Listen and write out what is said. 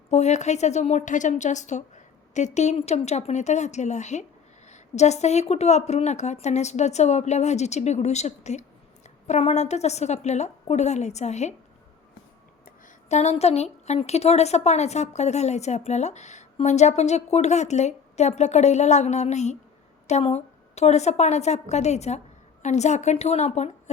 पोहे खायचा जो मोठा चमचा असतो ते 3 चमचे आपण इथं घातलेला आहे. जास्तही कूट वापरू नका, त्यानेसुद्धा चव आपल्या भाजीची बिघडू शकते. प्रमाणातच असं आपल्याला कूट घालायचं आहे. त्यानंतरनी आणखी थोडंसं पाण्याचा हपका घालायचा आहे आपल्याला, म्हणजे आपण जे कूट घातले ते आपल्या कढईला लागणार नाही. त्यामुळं थोडंसं पाण्याचा हपका द्यायचा आणि झाकण ठेवून आपण.